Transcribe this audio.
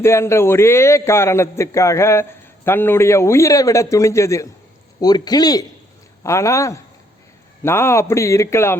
என்ற ஒரே காரணத்துக்காக தன்னுடைய உயிரை விட துணிஞ்சது ஒரு கிளி. ஆனால் நான் அப்படி இருக்கலாம்.